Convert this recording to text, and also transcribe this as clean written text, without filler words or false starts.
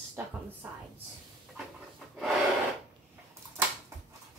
Stuck on the sides.